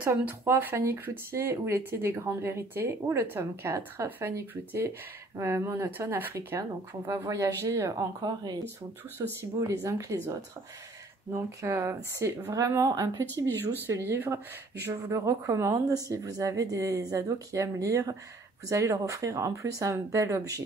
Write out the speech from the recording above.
Tome 3, Fanny Cloutier ou l'été des grandes vérités, ou le tome 4, Fanny Cloutier, monotone africain. Donc on va voyager encore et ils sont tous aussi beaux les uns que les autres. Donc c'est vraiment un petit bijou ce livre. Je vous le recommande si vous avez des ados qui aiment lire. Vous allez leur offrir en plus un bel objet.